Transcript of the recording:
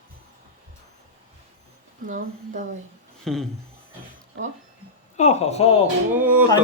No, dawaj. O. Oho, ho. O, to.